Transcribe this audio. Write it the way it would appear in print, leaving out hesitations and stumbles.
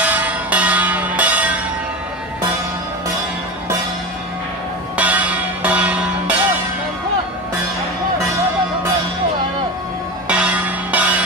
赶快，赶快，不要再从那里过来了。